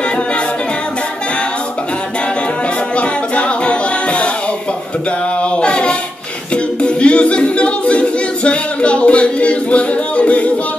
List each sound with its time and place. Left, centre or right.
3.0 s music: left
5.4 s child singing: left
6.5 s a capella: left